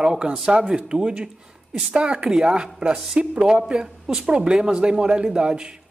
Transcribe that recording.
Alcançar a virtude, está a criar para si própria os problemas da imoralidade.